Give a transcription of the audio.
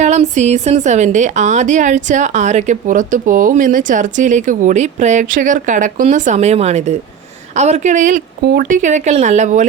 Malayalam season 7-ന്റെ ആദ്യ ആഴ്ച ആരൊക്കെ പുറത്തു പോവുമെന്ന ചർച്ചയിലേക്ക് കൂടി പ്രേക്ഷകർ കടക്കുന്ന സമയമാണിത്. അവർക്കിടയിൽ കൂട്ടിക്കിഴക്കൽ നല്ലപോലെ.